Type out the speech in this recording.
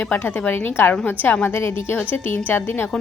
পাঠাতে পারিনি, কারণ হচ্ছে আমাদের এদিকে হচ্ছে 3-4 দিন এখন।